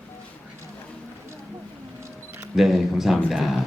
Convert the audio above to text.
네, 감사합니다.